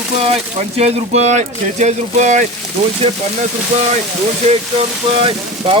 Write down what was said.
रुपये, 45 रुपये, 46 रुपये, 250 रुपये, 251 रुपये.